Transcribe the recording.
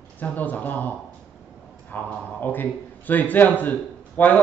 这样都找到哈。好好好，OK。所以这样子 Y。